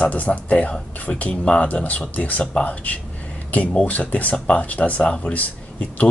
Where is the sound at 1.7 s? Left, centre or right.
Left.